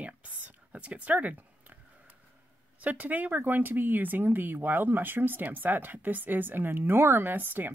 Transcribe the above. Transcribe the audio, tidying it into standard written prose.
Stamps. Let's get started. So today we're going to be using the Wild Mushroom stamp set. This is an enormous stamp